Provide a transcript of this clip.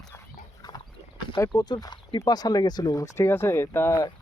তাই প্রচুর পিপাসা লেগেছিলো, ঠিক আছে। তা।